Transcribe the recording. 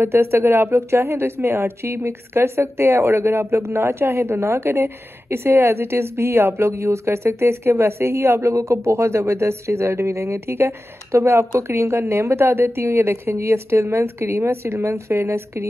ज़बरदस्त। अगर आप लोग चाहें तो इसमें आर्ची मिक्स कर सकते हैं और अगर आप लोग ना चाहें तो ना करें, इसे as it is भी आप लोग यूज़ कर सकते हैं। इसके वैसे ही आप लोगों को बहुत ज़बरदस्त रिजल्ट मिलेंगे, ठीक है। तो मैं आपको क्रीम का नेम बता देती हूँ। ये देखें जी, ये स्टिलमैन्स क्रीम है, स्टिलमैन्स फेयरनेस क्रीम।